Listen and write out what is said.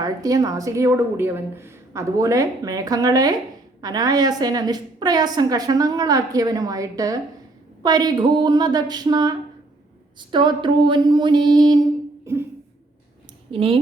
താഴ്ത്തിയ നാസികയോടുകൂടിയവൻ, അതുപോലെ മേഘങ്ങളെ അനായാസേന നിഷ്പ്രയാസം കഷണങ്ങളാക്കിയവനുമായിട്ട് പരിഘൂർണ ദക്ഷ്ണ സ്തോത്രൂൻ മുനീൻ. ഇനി